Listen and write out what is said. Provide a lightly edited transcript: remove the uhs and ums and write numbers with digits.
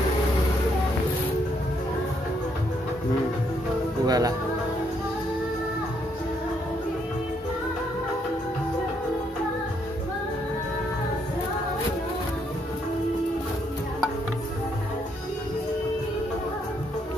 Walah.